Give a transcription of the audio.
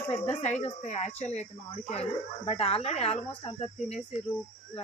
పెద్ద సైజ్ వస్తాయి యాక్చువల్గా అయితే మామిడికాయలు. But already almost అంతా తినేసిర్రు.